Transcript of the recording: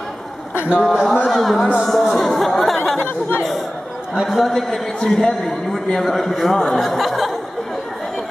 No, imagine when you smile. Because I think they'd be too heavy, you wouldn't be able to open your eyes.